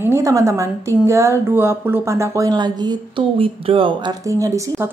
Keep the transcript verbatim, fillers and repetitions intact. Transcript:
Ini teman-teman, tinggal dua puluh Panda Coin lagi to withdraw. Artinya di sini.